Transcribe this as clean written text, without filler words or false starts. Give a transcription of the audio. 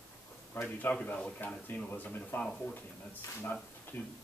Brad, you talked about what kind of team it was. I mean, a Final Four team. That's not too.